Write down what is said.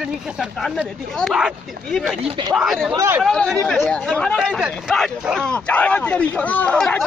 के सरकार ने दे दी।